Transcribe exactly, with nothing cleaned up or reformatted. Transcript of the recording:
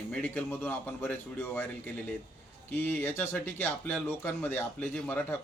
मेडिकलमधून आपण बरेच व्हिडिओ व्हायरल केलेले आहेत की याच्यासाठी की आपल्या लोकांमध्ये आपले जे मराठा.